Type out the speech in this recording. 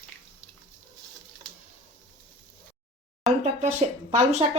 পালং শাকটা।